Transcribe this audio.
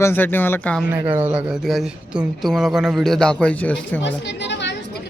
लोकांसाठी मला काम नाही करावं लागत गाईज. तुम्हाला कोणा व्हिडिओ दाखवायची असते मला.